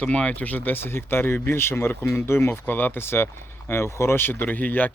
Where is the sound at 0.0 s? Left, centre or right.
Left.